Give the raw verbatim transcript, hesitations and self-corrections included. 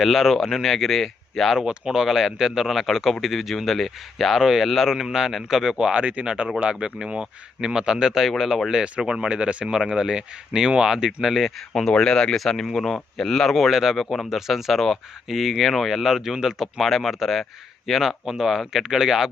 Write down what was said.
ಎಲ್ಲರೂ ಅನ್ಯೋನ್ಯಾಗಿರಿ, ಯಾರು ಹೊತ್ಕೊಂಡು ಹೋಗಲ್ಲ. ಎಂತೆಂಥವ್ರನ್ನ ಕಳ್ಕೊಬಿಟ್ಟಿದ್ದೀವಿ ಜೀವನದಲ್ಲಿ. ಯಾರು ಎಲ್ಲರೂ ನಿಮ್ಮನ್ನ ನೆನ್ಕೋಬೇಕು, ಆ ರೀತಿ ನಟರುಗಳಾಗಬೇಕು ನೀವು. ನಿಮ್ಮ ತಂದೆ ತಾಯಿಗಳೆಲ್ಲ ಒಳ್ಳೆ ಹೆಸ್ರುಗಳು ಮಾಡಿದ್ದಾರೆ ಸಿನಿಮಾ ರಂಗದಲ್ಲಿ. ನೀವು ಆ ದಿಟ್ಟಿನಲ್ಲಿ ಒಂದು ಒಳ್ಳೇದಾಗಲಿ ಸರ್, ನಿಮ್ಗೂ ಎಲ್ಲರಿಗೂ ಒಳ್ಳೇದಾಗಬೇಕು. ನಮ್ಮ ದರ್ಶನ್ ಸರು ಈಗೇನು ಎಲ್ಲರೂ ಜೀವನದಲ್ಲಿ ತಪ್ಪು ಮಾಡೇ ಮಾಡ್ತಾರೆ, ಏನೋ ಒಂದು ಕೆಟ್ಟಗಳಿಗೆ.